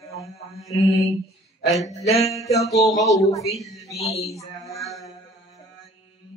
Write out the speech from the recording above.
ألا تطغوا في الميزان.